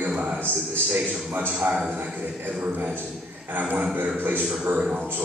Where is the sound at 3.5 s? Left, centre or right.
Right.